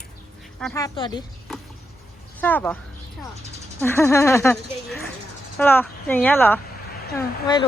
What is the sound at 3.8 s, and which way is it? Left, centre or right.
Speech, centre.